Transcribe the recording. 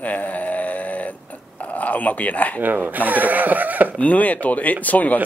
うまく言えない。何も出てこない。ヌエとそういうのが。